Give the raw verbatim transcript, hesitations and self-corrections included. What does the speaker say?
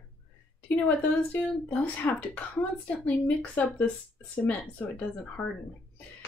Do you know what those do? Those have to constantly mix up this cement so it doesn't harden.